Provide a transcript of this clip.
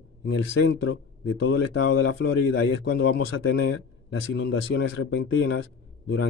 En el centro de todo el estado de la Florida. Ahí es cuando vamos a tener las inundaciones repentinas durante.